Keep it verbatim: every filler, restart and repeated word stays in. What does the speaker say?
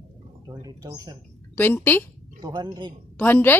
two hundred thousand. twenty? two hundred. two hundred?